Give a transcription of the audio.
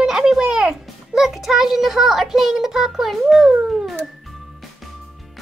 Everywhere! Look, Taj and Nihal are playing in the popcorn. Woo!